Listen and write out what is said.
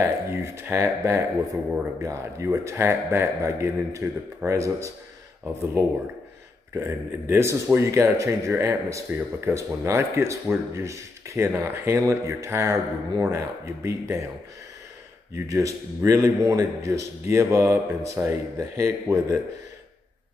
You attack back with the Word of God. You attack back by getting into the presence of the Lord. And this is where you got to change your atmosphere, because when life gets where you just cannot handle it, you're tired, you're worn out, you're beat down. You just really want to just give up and say, the heck with it.